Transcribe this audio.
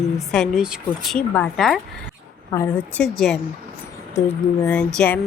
Sandwich করছি, butter আর হচ্ছে jam. তো জ্যাম।